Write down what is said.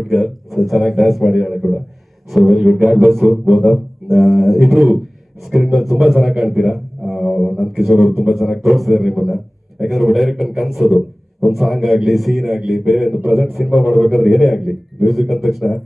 Girl. So ಚೆನ್ನಾಗಿ dance ಮಾಡಿ ಕೂಡ. So very good, God bless both of. ಇಬ್ರು ಸ್ಕ್ರೀನ್ ಮೇಲೆ ತುಂಬಾ ಚೆನ್ನಾಗಿ ಕಾಣ್ತೀರಾ. ನಂದ್ ಕಿಶೋರ್ ಅವರು ತುಂಬಾ ಚೆನ್ನಾಗಿ ತೋರಿಸಿದಾರೆ ನಿಮ್ಮನ್ನ. ಯಾಕಂದ್ರೆ ಡೈರೆಕ್ಟರ್ ಕನ್ಸೋದು, ಒಂದ್ ಸಾಂಗ್ ಆಗ್ಲಿ, ಸೀನ್ ಆಗ್ಲಿ, ಬೇರೆ ಒಂದು ಪ್ರೆಸೆಂಟ್ ಸಿನಿಮಾ ಮಾಡ್ಬೇಕಾದ್ರೆ ಏನೇ ಆಗ್ಲಿ, ಮ್ಯೂಸಿಕ್ ಅಂದ ತಕ್ಷಣ.